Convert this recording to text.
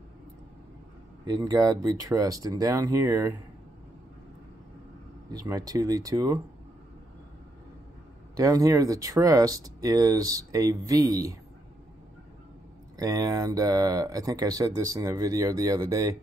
In God We Trust. And down here is my Tooli tool. Down here, the trust is a V. And I think I said this in a video the other day.